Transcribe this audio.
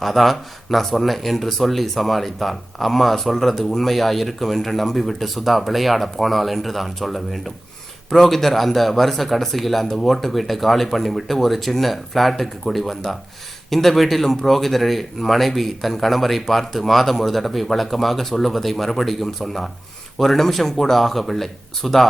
அதான் நான் சொன்னேன் என்று சொல்லி சமாளித்தாள். அம்மா சொல்றது உண்மையா இருக்கும் என்று நம்பிவிட்டு சுதா விளையாட போனாள் என்று தான் சொல்ல வேண்டும். புரோகிதர் அந்த வருஷ கடைசியில் அந்த ஓட்டு வீட்டை காலி பண்ணிவிட்டு ஒரு சின்ன பிளாட்டுக்கு குடி வந்தார். இந்த வீட்டிலும் புரோகிதரின் மனைவி தன் கணவரை பார்த்து மாதம் ஒரு தடவை வழக்கமாக சொல்லுவதை மறுபடியும் சொன்னார். ஒரு நிமிஷம் கூட ஆகவில்லை. சுதா.